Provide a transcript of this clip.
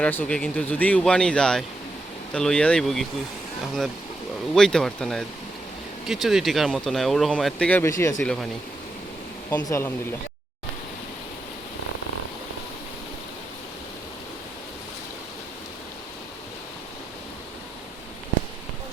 চোখে, কিন্তু যদি উবানি যায়, তা লইয়া যাইব কি, আপনার উবাইতে পারত না, কিচ্ছু দিয়ে টিকার মতো নাই ওরকম। এর থেকে বেশি আছিল পানি, কমছে আলহামদুলিল্লাহ।